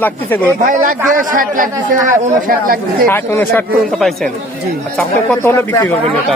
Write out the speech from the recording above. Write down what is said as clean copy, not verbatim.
লাগতেছে গরু? ভাই লাগছে 60 লাগছে, 59 লাগছে। 60 59 পর্যন্ত পাইছেন। আচ্ছা, আপনি কত হলে বিক্রি করবেন এটা?